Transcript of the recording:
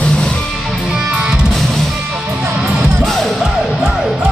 Hey, hey, hey!